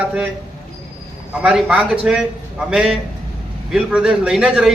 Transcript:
સાથે અમારી માંગ છે, અમે ભીલ પ્રદેશ લઈને જ.